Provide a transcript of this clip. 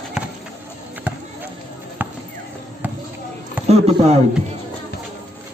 35.